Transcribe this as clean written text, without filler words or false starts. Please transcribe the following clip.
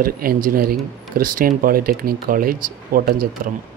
Engineering, Christian Polytechnic College, Oddanchatram.